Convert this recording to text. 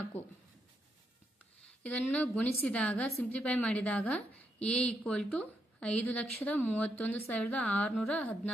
ಇದನ್ನು ಗುಣಿಸಿದಾಗ, ಸಿಂಪ್ಲಿಫೈ ಮಾಡಿದಾಗ A equal to 5,31,614.